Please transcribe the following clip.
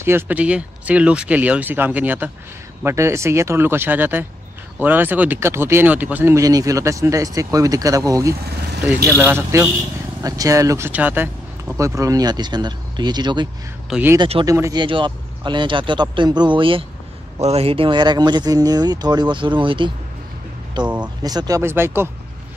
उस पर चाहिए सिर्फ लुक्स के लिए और किसी काम के नहीं आता, बट इससे ये थोड़ा लुक अच्छा आ जाता है। और अगर इससे कोई दिक्कत होती है नहीं होती, पर्सनली मुझे नहीं फील होता इससे कोई भी दिक्कत आपको होगी तो इसलिए आप लगा सकते हो, अच्छा है, लुक्स अच्छा आता है और कोई प्रॉब्लम नहीं आती इसके अंदर। तो ये चीज़ हो गई। तो यही था छोटी मोटी चीज़ें जो आप लेना चाहते हो। तो अब तो इम्प्रूव हो गई है, और अगर हीटिंग वगैरह का मुझे फील नहीं हुई, थोड़ी बहुत शुरू में हुई थी, तो ले सकते हो आप इस बाइक को।